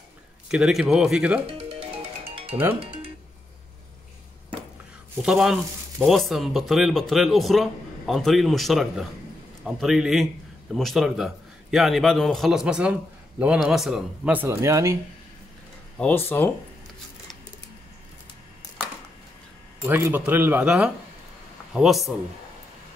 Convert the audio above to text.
كده ركب هو فيه كده، تمام. وطبعا بوصل من بطارية للبطاريه الأخرى عن طريق المشترك ده، عن طريق الايه؟ المشترك ده. يعني بعد ما بخلص مثلا، لو أنا مثلا يعني هوصل اهو، وهاجي البطارية اللي بعدها هوصل.